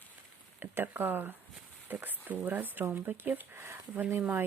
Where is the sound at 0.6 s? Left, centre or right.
Right.